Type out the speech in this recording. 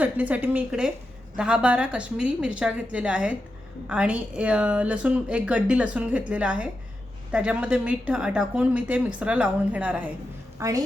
चटणीसाठी मी इकडे 10-12 काश्मीरी मिरच्या घेतलेल्या आहेत आणि लसूण एक गड्डी लसूण घेतलेला आहे. त्याच्यामध्ये मीठ टाकून मी ते मिक्सरला लावून घेणार आहे. आणि